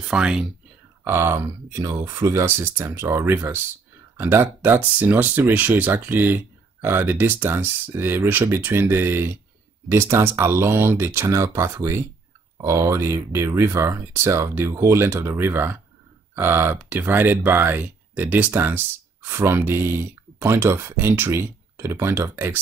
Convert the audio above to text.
Define fluvial systems or rivers, and that sinuosity ratio is actually the distance, the ratio between the distance along the channel pathway or the river itself, the whole length of the river, divided by the distance from the point of entry to the point of